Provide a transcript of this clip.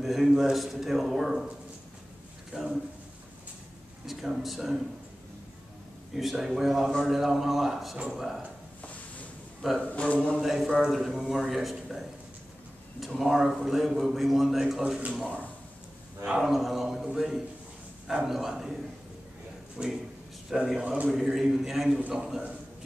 Behoove us to tell the world. It's coming. It's coming soon. You say, well, I've heard that all my life, so have I. But we're one day further than we were yesterday. And tomorrow, if we live, we'll be one day closer tomorrow. I don't know how long it'll be. I have no idea. We study on over here, even the angels don't know.